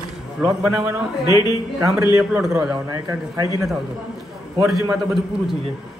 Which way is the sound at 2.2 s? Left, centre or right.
Centre.